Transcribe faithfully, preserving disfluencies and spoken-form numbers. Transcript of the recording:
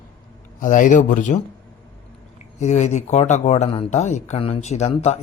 అది ఐదో బురుజు. ఇది ఇది కోట గోడనంట. ఇక్కడ నుంచి ఇదంతా.